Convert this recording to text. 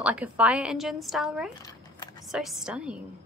Like a fire engine style red. So stunning.